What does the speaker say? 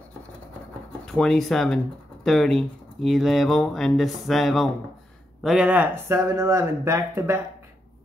27, 30, 11, and the 7. Look at that, 7-11, back to back.